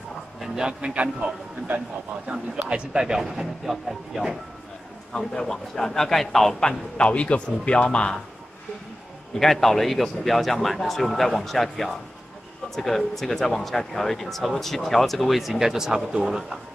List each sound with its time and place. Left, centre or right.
0.4 s a man's voice: centre
2.3 s speech: centre
5.1 s a man's voice: centre
7.0 s speech: left
9.4 s speech: centre